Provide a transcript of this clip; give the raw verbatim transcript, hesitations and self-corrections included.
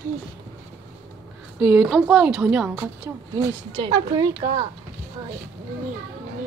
근데 얘 똥고양이 전혀 안 같죠? 눈이 진짜 예뻐. 아, 그러니까 아, 눈이 눈이.